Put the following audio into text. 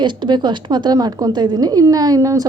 ಎಷ್ಟು ಬೇಕೋ ಅಷ್ಟು ಮಾತ್ರ ಮಾಡ್ಕೊತಾ ಇದ್ದೀನಿ. ಇನ್ನೊಂದು.